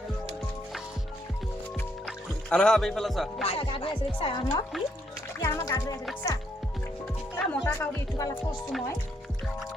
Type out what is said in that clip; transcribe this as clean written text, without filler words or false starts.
আৰহাব, এইফালে চা। দেখিছা, গা ধুই আছে, দেখিছা? আহমক কি আমাৰ গা ধুই আছে, দেখিছা? মতা কাউৰী এইটো পালা কৰছো মই।